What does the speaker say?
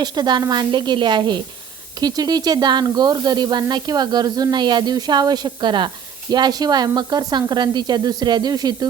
श्रेष्ठ दान मानले गेले आहे. खिचडीचे दान गोरगरिबांना किंवा गरजूंना या दिवशी आवश्यक करा. याशिवाय मकर संक्रांतीच्या दुसऱ्या दिवशी.